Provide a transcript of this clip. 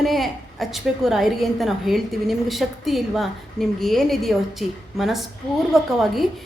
ಹಚ್ಚಬೇಕು ರಾಯರಿಗೆ ಅಂತ ನಾವು ಹೇಳ್ತೀವಿ. ನಿಮ್ಗೆ ಶಕ್ತಿ ಇಲ್ವಾ, ನಿಮ್ಗೆ ಏನಿದೆಯೋ ಹಚ್ಚಿ ಮನಸ್ಪೂರ್ವಕವಾಗಿ.